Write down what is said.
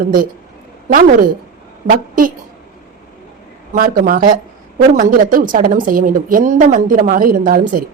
நாம் ஒரு பக்தி மார்க்கமாக ஒரு மந்திரத்தை உச்சாடனம் செய்ய வேண்டும். எந்த மந்திரமாக இருந்தாலும் சரி.